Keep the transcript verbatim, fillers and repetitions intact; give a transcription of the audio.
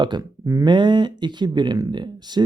Bakın M iki birimdi. Siz